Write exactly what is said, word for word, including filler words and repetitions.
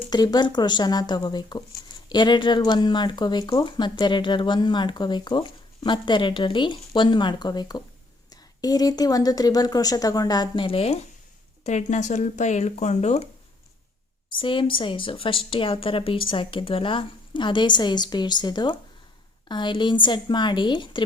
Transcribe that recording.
Triple ಕ್ರೋಶನ ತಗೋಬೇಕು. ಎರಡರಲ್ಲಿ ಒಂದು ಮಾಡ್ಕೋಬೇಕು, ಮತ್ತೆರಡರಲ್ಲಿ ಒಂದು ಮಾಡ್ಕೋಬೇಕು, ಮತ್ತೆರಡರಲ್ಲಿ ಒಂದು ಮಾಡ್ಕೋಬೇಕು. ಈ ರೀತಿ ಒಂದು ತ್ರಿಬಲ್ ಕ್ರೋಶ ತಗೊಂಡಾದಮೇಲೆ ಥ್ರೆಡ್ನ ಸ್ವಲ್ಪ ಎಳ್ಕೊಂಡು same size, first ಯಾವ ಥರ ಬೀಡ್ಸ್ ಹಾಕಿದ್ವಲ್ಲ ಅದೇ ಸೈಜ್ ಬೀಡ್ಸ್ ಇದು, ಇಲ್ಲಿ ಇನ್ಸರ್ಟ್ ಮಾಡಿ. ತ್ರಿ.